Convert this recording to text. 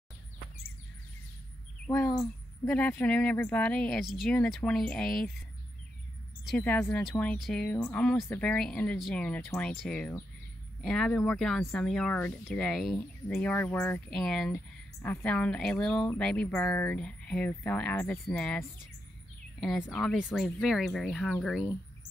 Well, good afternoon, everybody. It's June the 28th, 2022, almost the very end of June of 22. And I've been working on some yard today, the yard work, and I found a little baby bird who fell out of its nest, and it's obviously very, very hungry.